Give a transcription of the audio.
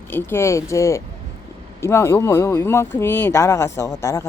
이렇게 이제 요만큼이 날아갔어.